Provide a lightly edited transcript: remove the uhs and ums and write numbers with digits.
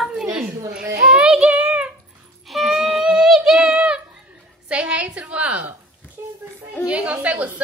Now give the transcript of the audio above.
Hey girl. Hey girl. Say hey to the vlog. You ain't gonna say what's